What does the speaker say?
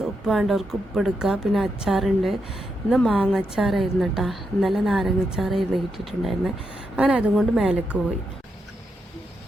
ഉപ്പ് വേണ്ടവർക്ക് ഉപ്പെടുക്കുക. പിന്നെ അച്ചാറുണ്ട്. ഇന്ന് മാങ്ങച്ചാറായിരുന്നു കേട്ടോ. ഇന്നലെ നാരങ്ങച്ചാറായിരുന്നു കിട്ടിയിട്ടുണ്ടായിരുന്നത്. അങ്ങനെ അതും കൊണ്ട് മേലേക്ക് പോയി.